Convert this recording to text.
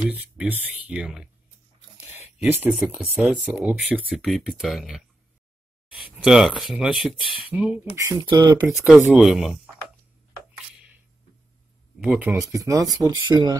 Без схемы, если это касается общих цепей питания. Так, значит, ну, в общем-то, предсказуемо. Вот у нас 15 вольт шина.